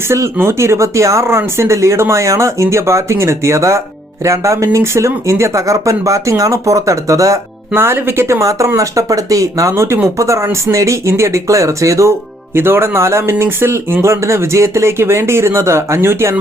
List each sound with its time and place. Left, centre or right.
0.1 s speech: right
7.7 s speech: right
9.7 s speech: right
12.5 s speech: right